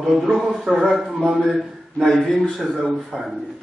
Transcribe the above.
Do druhów strażaków mamy największe zaufanie.